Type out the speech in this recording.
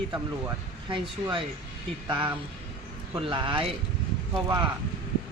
ตำรวจให้ช่วยติดตาม คนร้าย เพราะว่า